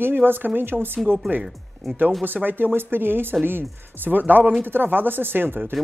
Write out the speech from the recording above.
Game basicamente é um single player. Então você vai ter uma experiência ali. Se dava pra mim ter travado a 60, eu teria.